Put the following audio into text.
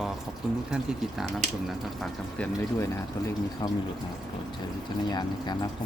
ขอบคุณทุกท่านที่ติดตามรับชมนะครับฝากคำเตือนไว้ด้วยนะฮะตัวเลขมีเข้ามีหลุดนะครับโปรดใช้วิจารณญาณในการรับ